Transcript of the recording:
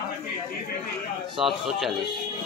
740।